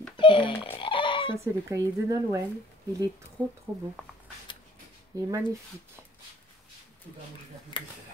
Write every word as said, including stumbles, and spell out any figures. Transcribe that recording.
Regarde, ça c'est le cahier de Nolwenn. Il est trop trop beau. Il est magnifique.